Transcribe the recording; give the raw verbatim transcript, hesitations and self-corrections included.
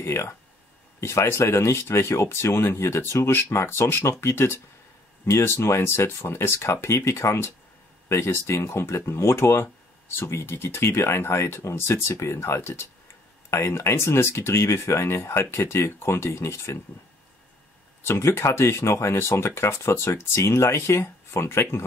Her. Ich weiß leider nicht, welche Optionen hier der Zurüstmarkt sonst noch bietet. Mir ist nur ein Set von S K P bekannt, welches den kompletten Motor sowie die Getriebeeinheit und Sitze beinhaltet. Ein einzelnes Getriebe für eine Halbkette konnte ich nicht finden. Zum Glück hatte ich noch eine Sonderkraftfahrzeug zehn Leiche von Dragon